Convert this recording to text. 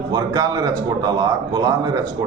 వర్గాలను రెచ్చగొట్టాలా, కులాలను రెచ్చగొట్టాలా?